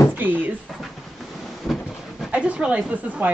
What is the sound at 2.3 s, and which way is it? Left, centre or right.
Speech, centre.